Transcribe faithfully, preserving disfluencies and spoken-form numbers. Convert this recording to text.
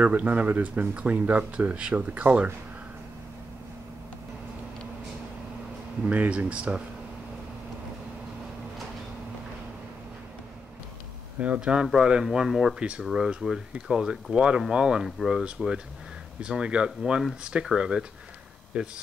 But none of it has been cleaned up to show the color. Amazing stuff. Well, John brought in one more piece of rosewood. He calls it Guatemalan rosewood. He's only got one sticker of it. It's